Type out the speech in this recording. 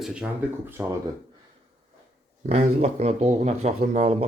Çəkəndir, kupçalıdır. Mənzil haqqında dolğun ətraflı məlumat.